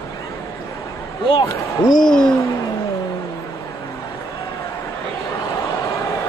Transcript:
Ох!